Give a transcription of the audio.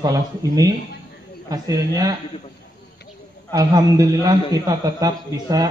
Sekolah ini hasilnya alhamdulillah kita tetap bisa.